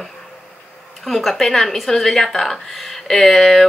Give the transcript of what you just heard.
Comunque appena mi sono svegliata.